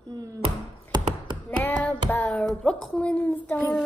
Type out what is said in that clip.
Now Brooklyn's done.